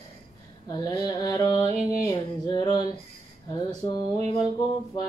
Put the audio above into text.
على الأرائك ينظرون. هل ثوب الكفار.